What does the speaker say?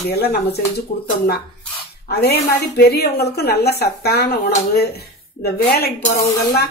எல்லாம் நம்ம செஞ்சு கொடுத்தோம்னா. அதே மாதிரி பெரியவங்களுக்கும் நல்ல சத்தான உணவு. இந்த வேலைக்கு போறவங்கெல்லாம்.